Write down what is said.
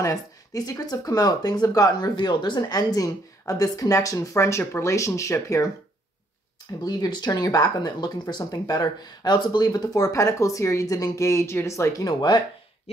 Honest. These secrets have come out. Things have gotten revealed. There's an ending of this connection, friendship, relationship here. I believe you're just turning your back on it and looking for something better. I also believe with the Four of Pentacles here, you didn't engage. You're just like, you know what?